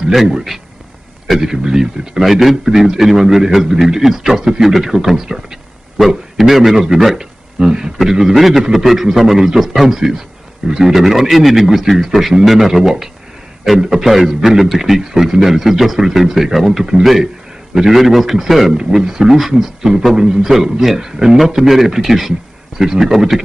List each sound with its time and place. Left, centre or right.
0.3 s a man's voice: centre
2.2 s a man's voice: centre
7.2 s a man's voice: centre